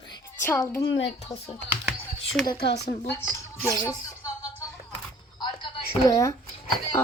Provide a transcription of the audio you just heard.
Çaldım Mentos'u. Şurada kalsın bu. Yeriz. Şuraya.